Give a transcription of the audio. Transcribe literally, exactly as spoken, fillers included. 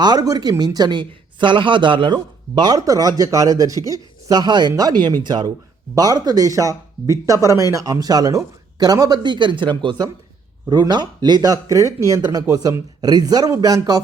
ఆరుగురికి మించని సలహాదారులను భారత రాజ్య కార్యదర్శికి సహాయంగా నియమించారు. భారతదేశ విత్తపరమైన అంశాలను క్రమబద్ధీకరించడం కోసం, రుణ లేదా క్రెడిట్ నియంత్రణ కోసం reserve bank of.